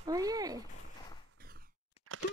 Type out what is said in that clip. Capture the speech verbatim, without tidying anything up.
Oh, yay.